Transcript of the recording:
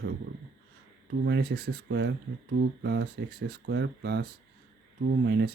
করবো। Two minus x square, two plus x square plus two minus।